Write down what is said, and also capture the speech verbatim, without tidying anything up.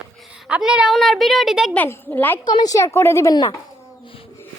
আপনারা ওনার ভিডিওটি দেখবেন, like comment share করে দিবেন না।